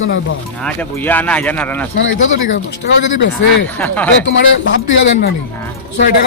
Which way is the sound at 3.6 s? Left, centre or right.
Centre.